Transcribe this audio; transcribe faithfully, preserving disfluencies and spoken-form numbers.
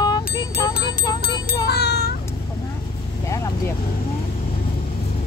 King Kong, King Kong, King Kong. Không hát, mẹ đang làm việc. Không hát.